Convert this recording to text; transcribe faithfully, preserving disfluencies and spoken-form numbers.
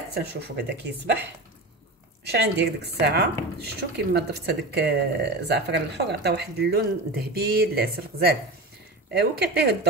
تنشوفوا بعدا كيصبح. اش غندير ديك الساعة؟ شفتوا كيما ضفت هذاك الزعفران الحر عطى واحد اللون ذهبي للعسل غزال، وكيعطيه.